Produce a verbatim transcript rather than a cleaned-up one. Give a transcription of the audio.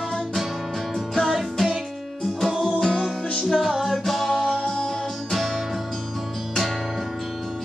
Perfekt och oförstörbar.